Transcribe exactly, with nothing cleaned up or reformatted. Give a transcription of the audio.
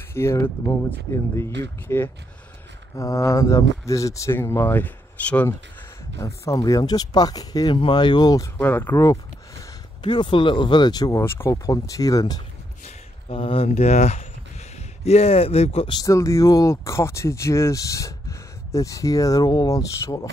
Here at the moment in the U K, and I'm visiting my son and family. I'm just back in my old, where I grew up, beautiful little village it was called Ponteland, and uh, yeah, they've got still the old cottages that here. They're all on sort of